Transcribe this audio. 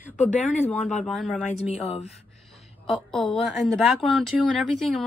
But Baroness von Bonbon reminds me of, oh, in the background too and everything. It